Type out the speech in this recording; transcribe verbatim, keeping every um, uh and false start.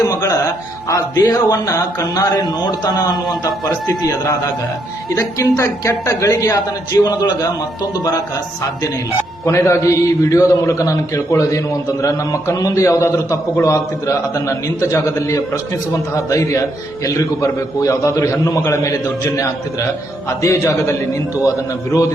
ಮಗಳ ಆ ದೇಹವನ್ನ ಕಣ್ಣಾರೆ ನೋಡ್ತಾನ ಅನ್ನುವಂತ ಪರಿಸ್ಥಿತಿ ಎದುರಾದಾಗ ಇದಕ್ಕಿಂತ ಕೆಟ್ಟ ಗಳಿಗೆ ಆತನ ಜೀವನದೊಳಗ ಮತ್ತೊಂದು ಬರಕ ಸಾಧ್ಯನೇ ಇಲ್ಲ. ಕೊನೆಯದಾಗಿ ಈ ವಿಡಿಯೋದ ಮೂಲಕ ನಾನು ಕೇಳ್ಕೊಳ್ಳೋದೇನು ಅಂತಂದ್ರ, ನಮ್ಮ ಕಣ್ಮುಂದೆ ಯಾವ್ದಾದ್ರು ತಪ್ಪುಗಳು ಆಗ್ತಿದ್ರ ಅದನ್ನ ನಿಂತ ಜಾಗದಲ್ಲಿ ಪ್ರಶ್ನಿಸುವಂತಹ ಧೈರ್ಯ ಎಲ್ರಿಗೂ ಬರಬೇಕು. ಯಾವ್ದಾದ್ರು ಹೆಣ್ಣು ಮಗಳ ಮೇಲೆ ದೌರ್ಜನ್ಯ ಆಗ್ತಿದ್ರ ಅದೇ ಜಾಗದಲ್ಲಿ ನಿಂತು ಅದನ್ನ ವಿರೋಧಿಸಿ.